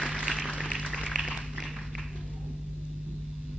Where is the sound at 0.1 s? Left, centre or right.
Right.